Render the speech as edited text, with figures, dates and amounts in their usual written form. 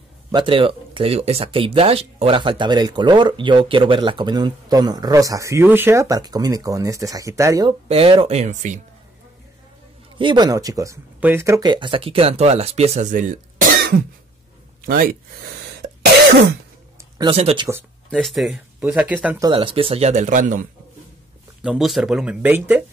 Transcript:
Va a traer, le digo, esa Cape Dash. Ahora falta ver el color. Yo quiero verla como en un tono rosa fuchsia para que combine con este Sagitario. Pero en fin. Y bueno, chicos, pues creo que hasta aquí quedan todas las piezas del... Ay. Lo siento, chicos. Pues aquí están todas las piezas ya del Random Donbuster volumen 20.